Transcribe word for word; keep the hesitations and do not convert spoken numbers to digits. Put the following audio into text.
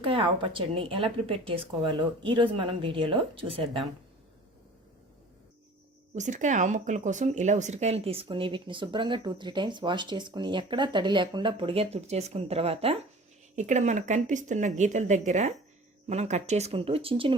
ఆవ పచ్చడిని ఎలా ప్రిపేర్ చేసుకోవాలో ఈరోజు మనం వీడియోలో చూసేద్దాం. ఉసిరికాయ ఆవ ముక్కల కోసం ఇలా ఉసిరికాయలు తీసుకుని వీటిని శుభ్రంగా two three times wash చేసుకుని ఎక్కడా తడి లేకుండా పొడిగా తుడిచేసుకున్న తర్వాత ఇక్కడ మనకు కనిపిస్తున్న గీతల దగ్గర మనం కట్ చేసుకుంటూ చిన్న చిన్న.